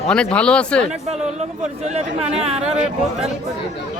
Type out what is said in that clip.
অনেক ভালো আছে। অনেক ভালো, ওর লোক পরিচয় লাগে, মানে আর বহুত হেল্প করে।